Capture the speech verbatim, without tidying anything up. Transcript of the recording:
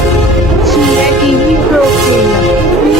Shia TV Prafulla.